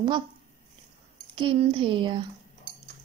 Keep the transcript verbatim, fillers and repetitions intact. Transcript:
Đúng không? Kim thì.